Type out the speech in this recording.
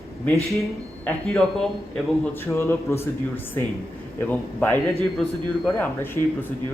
Machine একই রকম এবং হচ্ছে হলো প্রসিডিউর সেম, এবং বাইরে যে প্রসিডিউর করে আমরা সেই প্রসিডিউর।